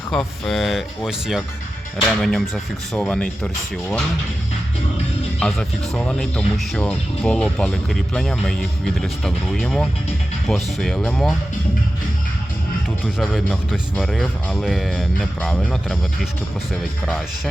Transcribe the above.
Ось як ременем зафіксований торсіон. А зафіксований, тому що полопали кріплення, ми їх відреставруємо, посилимо. Тут уже видно, хтось варив, але неправильно, треба трішки посилити краще.